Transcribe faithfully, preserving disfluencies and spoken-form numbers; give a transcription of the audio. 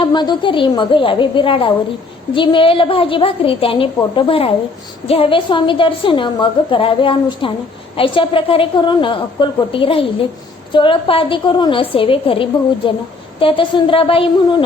मधुकरी मग यावे बिराडावरी. जी मिळेल भाजी भाकरी त्याने पोट भरावे. घ्यावे स्वामी दर्शन मग करावे अनुष्ठान. ऐशा प्रकारे करून अक्कलकोटी राहिले. चोळप्पादी करून सेवे करी बहुजन. त्यात सुंदराबाई म्हणून.